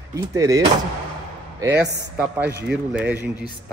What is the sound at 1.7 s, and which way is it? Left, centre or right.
Speech, right.